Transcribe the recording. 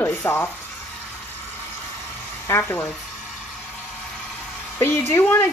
Really soft afterwards. But you do want to